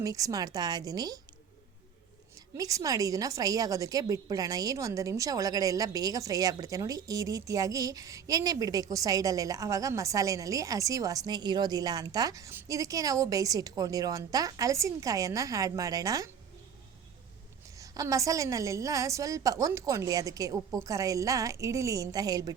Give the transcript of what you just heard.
Mix ಮಾಡ್ತಾ ಇದ್ದೀನಿ. Mix ಮಾಡಿ ಇದನ್ನು ಫ್ರೈ ಆಗೋದಕ್ಕೆ ಬಿಟ್ಬಿಡೋಣ. ಏನು ಒಂದು ನಿಮಿಷ ಒಳಗಡೆ ಎಲ್ಲ ಬೇಗ ಫ್ರೈ ಆಗಿಬಿಡುತ್ತೆ ನೋಡಿ. ಈ ರೀತಿಯಾಗಿ ಎಣ್ಣೆ ಬಿಡಬೇಕು ಸೈಡಲ್ಲೆಲ್ಲ, ಆವಾಗ ಮಸಾಲೆನಲ್ಲಿ ಹಸಿ ವಾಸನೆ ಇರೋದಿಲ್ಲ ಅಂತ. ಇದಕ್ಕೆ ನಾವು ಬೇಯಿಸಿಟ್ಕೊಂಡಿರೋ ಅಂಥ ಹಲಸಿನಕಾಯನ್ನು ಆ್ಯಡ್ ಮಾಡೋಣ. ಆ ಮಸಾಲೆನಲ್ಲೆಲ್ಲ ಸ್ವಲ್ಪ ಹೊಂದ್ಕೊಂಡ್ಲಿ, ಅದಕ್ಕೆ ಉಪ್ಪು ಖಾರ ಎಲ್ಲ ಹಿಡಿಲಿ ಅಂತ ಹೇಳಿಬಿಟ್ಟು.